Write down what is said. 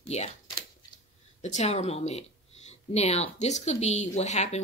Yeah. The Tower moment. Now, this could be what happened.